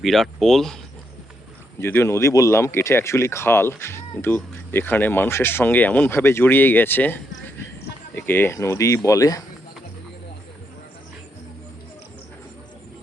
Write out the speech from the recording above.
বিরাট pole, যদিও নদী বললাম, কেটে অ্যাকচুয়ালি খাল, কিন্তু এখানে মানুষের সঙ্গে এমনভাবে জড়িয়ে গেছে একে নদী বলে।